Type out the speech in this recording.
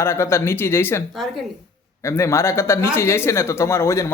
મારા કરતા નીચે જઈશે ને. તાર કેટલી? એમ નહીં, મારા કરતા નીચે જઈશે ને તો તમારું વજન.